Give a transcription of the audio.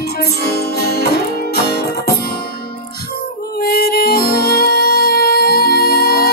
मेरे।